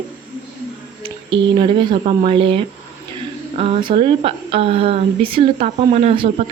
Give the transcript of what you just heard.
ಈ ನಡುವೆ ಸ್ವಲ್ಪ ಮಳೆ, ಸ್ವಲ್ಪ ಬಿಸಿಲು ತಾಪಮಾನ ಸ್ವಲ್ಪ.